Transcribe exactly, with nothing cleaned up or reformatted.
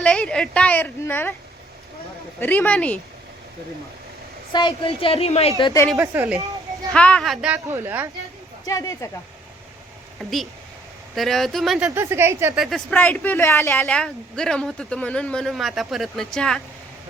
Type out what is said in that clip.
लय टायर ना रिमानी सायकलच्या रिमा इथं त्यांनी बसवले. हा हा दाखवलं. हा, चहा द्यायचा का दी? तर अं, तुम्ही म्हणता तसं काय विचारताय, तर स्प्राईट पिलोय आल्या आल्या, गरम होत होतं म्हणून म्हणून मग आता परत ना चहा.